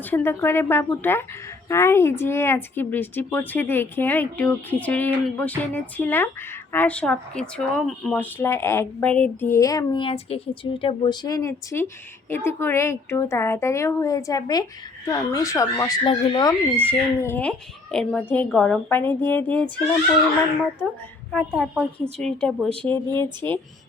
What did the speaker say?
পছন্দ করে বাবুটা। আর এই যে আজকে বৃষ্টি পড়ছে দেখে একটু খিচুড়ি বসিয়ে এনেছিলাম, আর সব কিছু মশলা একবারে দিয়ে আমি আজকে খিচুড়িটা বসিয়ে নিচ্ছি, এতে করে একটু তাড়াতাড়িও হয়ে যাবে। তো আমি সব মশলাগুলো মিশিয়ে নিয়ে এর মধ্যে গরম পানি দিয়ে দিয়েছিলাম পরিমাণ মতো, আর তারপর খিচুড়িটা বসিয়ে দিয়েছি।